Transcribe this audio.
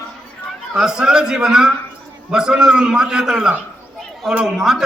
ಆ ಸರಳ ಜೀವನ. ಬಸವಣ್ಣವ್ರ ಒಂದು ಮಾತು ಹೇಳ್ತಾರಲ್ಲ, ಅವರ ಮಾತು.